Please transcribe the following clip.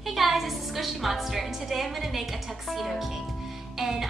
Hey guys, this is Squishy Monster, and today I'm going to make a tuxedo cake. And